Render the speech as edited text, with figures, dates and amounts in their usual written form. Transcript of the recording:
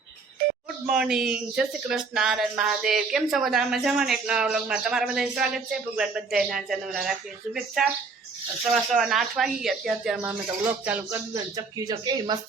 Good morning, જય શ્રી કૃષ્ણ, નારાયણ મહાદેવ. કેમ છો બધા? મજામાં ને? એક નવા વ્લોગમાં તમારા બધાનું સ્વાગત છે. ભગવાન બધાના જનવરા રાખી શુભેચ્છા. 8:15 વાગી ગયા અત્યારમાં અમે તો વ્લોગ ચાલુ કરી દીધો ને ચક્કી જો કેવી મસ્ત.